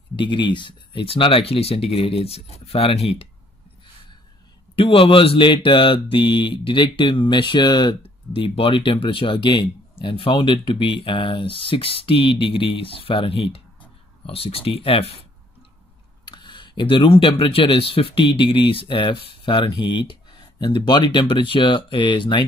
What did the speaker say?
Degrees. It's not actually centigrade, it's Fahrenheit. 2 hours later, the detective measured the body temperature again and found it to be 60 degrees Fahrenheit or 60 F. If the room temperature is 50 degrees F Fahrenheit and the body temperature is